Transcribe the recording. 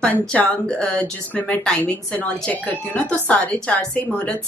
पंचांग जिसमें मैं timings and all check करती हूँ ना, तो 4:30 से ही मुहूर्त।